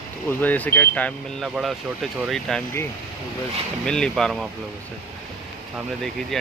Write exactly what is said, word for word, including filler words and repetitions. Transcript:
तो उस वजह से क्या टाइम मिलना बड़ा शॉर्टेज हो रही टाइम की, उस वजह से मिल नहीं पा रहा हूँ आप लोगों से। सामने देख लीजिए।